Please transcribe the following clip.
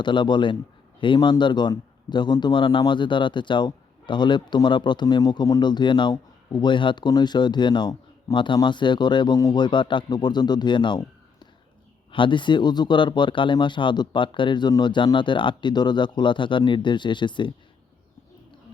তাআলা বলেন, হে ঈমানদারগণ, যখন তোমরা নামাজে দাঁড়াতে চাও তাহলে তোমরা প্রথমে মুখমণ্ডল ধুয়ে নাও, উভয় হাত কনুইসহ ধুয়ে নাও, মাথা মাসেহ করো এবং উভয় পা টাকনু পর্যন্ত ধুয়ে নাও। হাদিসে উজু করার পর কালেমা শাহাদত পাঠকারীর জন্য জান্নাতের ৮টি দরজা খোলা থাকার নির্দেশ এসেছে।